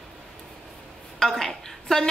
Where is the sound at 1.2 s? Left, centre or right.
Centre.